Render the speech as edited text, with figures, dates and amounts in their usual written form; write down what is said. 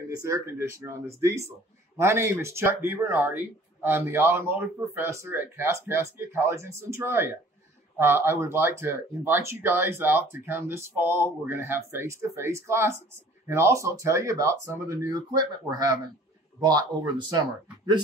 This air conditioner on this diesel. My name is Chuck DiBernardi. I'm the automotive professor at Kaskaskia College in Centralia. I would like to invite you guys out to come this fall. We're going to have face-to-face classes and also tell you about some of the new equipment we're having bought over the summer. This